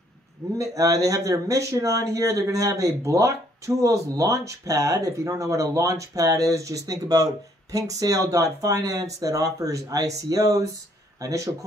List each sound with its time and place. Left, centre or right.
0.6 s speech: right